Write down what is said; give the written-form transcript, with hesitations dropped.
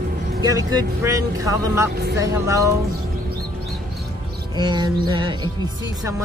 You got a good friend, call them up, say hello. And if you see someone